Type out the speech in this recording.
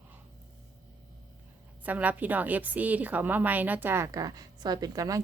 สำหรับพี่น้อง FC ที่เขามาใหม่เนาะจ้าก็ซอยเป็นกำลัง